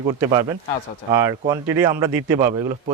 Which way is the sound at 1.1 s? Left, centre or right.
Centre.